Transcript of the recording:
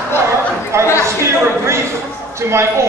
Or I will steer a brief to my own.